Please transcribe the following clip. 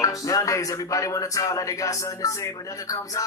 Nowadays, everybody wanna talk like they got something to say, but nothing comes out.